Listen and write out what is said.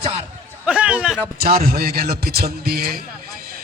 4 4 হয়ে গেল পিছন দিয়ে।